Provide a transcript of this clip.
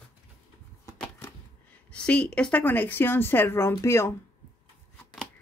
Sí, esta conexión se rompió.